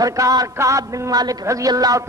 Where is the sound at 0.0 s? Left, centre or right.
Right.